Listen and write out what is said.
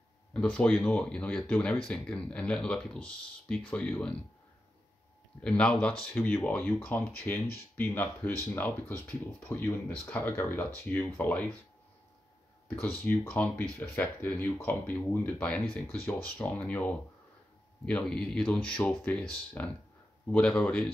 And before you know it, you're doing everything and letting other people speak for you. And now that's who you are. You can't change being that person now because people have put you in this category. That's you for life. Because you can't be affected and you can't be wounded by anything because you're strong and you don't show face and whatever it is.